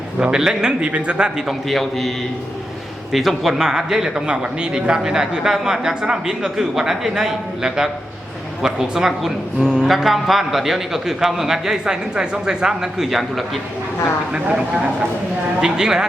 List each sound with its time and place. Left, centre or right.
0.2 s speech: centre
1.5 s a man's voice: centre
14.3 s speech: centre